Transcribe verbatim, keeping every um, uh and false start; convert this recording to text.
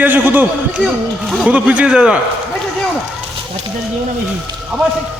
এসে কুতুব, কুতুব পিছিয়ে যা। আবার।